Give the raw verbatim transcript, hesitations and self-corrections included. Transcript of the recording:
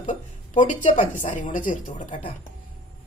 പൊടിച്ച പഞ്ചസാരയും കൂടെ ചേർത്ത് കൊടുക്കാം കേട്ടോ.